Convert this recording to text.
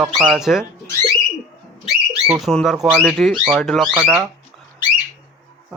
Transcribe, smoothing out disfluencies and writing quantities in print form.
লক্ষা আছে, খুব সুন্দর কোয়ালিটি হোয়াইট লক্ষাটা।